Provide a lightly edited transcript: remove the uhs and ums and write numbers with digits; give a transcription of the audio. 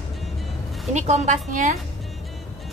Ini kompasnya.